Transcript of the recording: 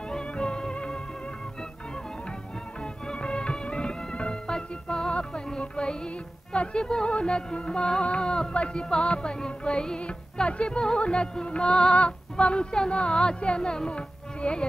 పసిపాపనిపై కసిబూనకుమా, పసిపాపనిపై కసిబూనకుమా, వంశనాశనము చేయ.